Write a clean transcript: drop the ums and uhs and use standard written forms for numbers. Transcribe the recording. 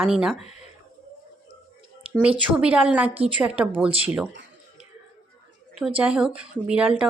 না, মেছো বিড়াল না কিছু একটা বলছিল। তো যাই হোক, বিড়ালটা।